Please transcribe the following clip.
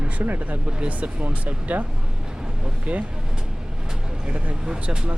এটা থাকবে ড্রেসের ফ্রন্ট সাইডটা। ওকে, এটা থাকবে হচ্ছে আপনার।